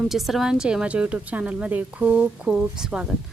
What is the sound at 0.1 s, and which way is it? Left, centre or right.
A woman's voice, centre.